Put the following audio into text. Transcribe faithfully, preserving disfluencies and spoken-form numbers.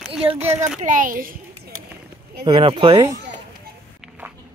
You're gonna play. We're gonna play?